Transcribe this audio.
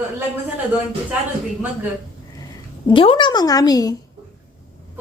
लग्न झालं, दोन ते चार होतील मग. घेऊ ना मग आम्ही.